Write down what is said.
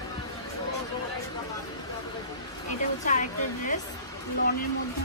এটা হচ্ছে আরেকটা ড্রেস, লনের মধ্যে।